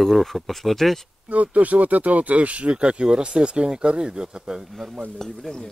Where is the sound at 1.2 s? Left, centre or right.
Right; by 4.7 s centre.